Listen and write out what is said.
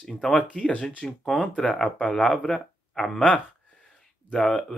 Então aqui a gente encontra a palavra amar, da